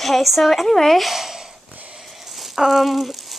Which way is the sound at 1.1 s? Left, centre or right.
Centre.